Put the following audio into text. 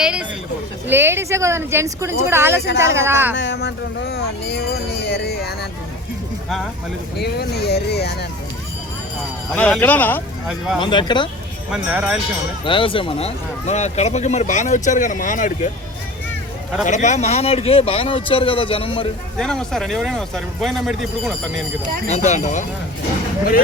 లేడీసే కదా, జెంట్స్ గురించి కూడా ఆలోచించాలి కదా. అన్న ఏమంటుండు, నీవు నీ ఎర్రి అని అంటుండు. మళ్ళీ నీవు నీ ఎర్రి అని అంటుండు. అన్న, ఎక్కడనా? మంది ఎక్కడ? మంది రాయలసీమ. రాయలసీమనా? మన కడపకి మరి బాగానే వచ్చారు కదా మహానాడుకి. కడప మహానాడుకి బాగానే వచ్చారు కదా జనం మరి. జనం వస్తారండి, ఎవరైనా వస్తారు. ఇప్పుడు పోయినా పెడితే ఇప్పుడు కూడా వస్తారు నేను కదా. అంతే అంటావా మరి?